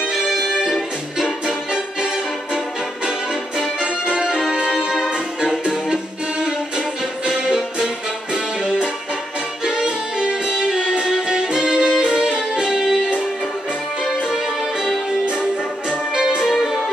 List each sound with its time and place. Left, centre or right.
0.7 s music: centre
3.8 s music: right
9.7 s music: right
10.5 s music: centre